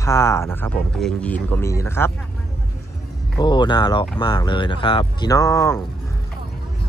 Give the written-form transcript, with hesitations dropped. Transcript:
ผ้านะครับผมกางเกงยีนก็มีนะครับ โอ้น่าเลาะมากเลยนะครับพี่น้อง